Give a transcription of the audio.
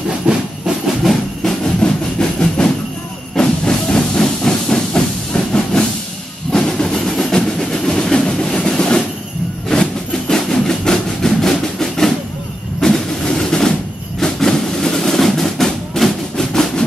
(no speech)